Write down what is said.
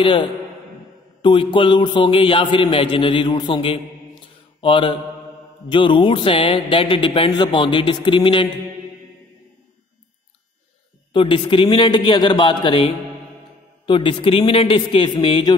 Two equal roots होंगे या फिर इमेजिनरी रूट्स होंगे, और जो रूट्स हैं that depends upon the discriminant. तो डिस्क्रिमिनेंट की अगर बात करें तो डिस्क्रिमिनेंट इस केस में जो